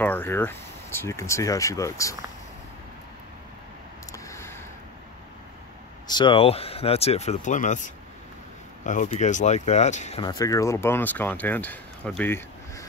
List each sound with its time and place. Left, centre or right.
0.0 s speech: centre
4.1 s a sound: centre
6.0 s speech: centre